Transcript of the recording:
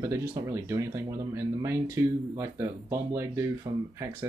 But they just don't really do anything with them. And the main two, like the bum leg dude from Access.